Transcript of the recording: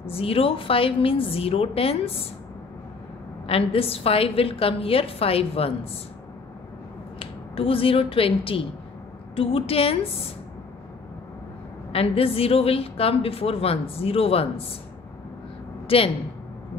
0 5 means 0 tens, and this 5 will come here 5 ones. 2 0 20, 2 tens, and this 0 will come before ones, 0 ones. 10.